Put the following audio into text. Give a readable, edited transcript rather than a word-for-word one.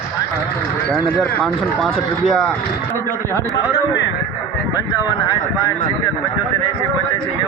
3565 રૂપિયા. 55, 60, 65, 70, 75, 80, 85, 90.